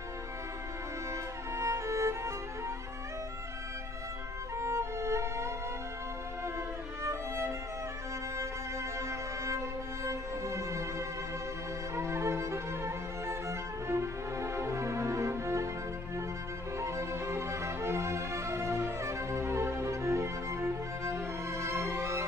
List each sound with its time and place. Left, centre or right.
1.6 s music: right
4.6 s music: right
7.0 s music: right
10.0 s music: right
16.7 s music: right